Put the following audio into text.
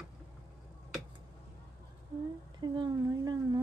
違うの？いらんの？